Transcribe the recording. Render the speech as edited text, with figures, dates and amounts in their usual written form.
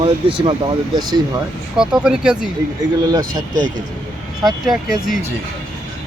আমাদের দেশি মাল তো আমাদের দেশেই হয়। কত করে কেজি? এগুলো হলো 60 টাকা কেজি। 60 টাকা কেজি। জি।